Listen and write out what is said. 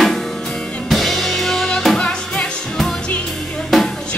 En période kost der Schuti.